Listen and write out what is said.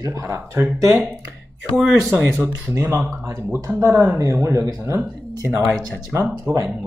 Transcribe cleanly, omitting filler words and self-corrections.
봐라. 절대 효율성에서 두뇌만큼 하지 못한다라는 내용을 여기서는 뒤에 나와 있지 않지만 들어가 있는.